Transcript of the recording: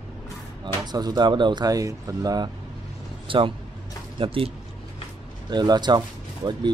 Đó, sau chúng ta bắt đầu thay phần loa trong, nhắn tin. Đây là loa trong của XB.